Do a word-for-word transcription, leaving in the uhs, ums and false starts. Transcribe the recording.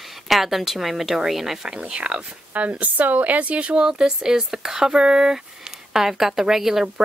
add them to my Midori, and I finally have. Um, so as usual, this is the cover. I've got the regular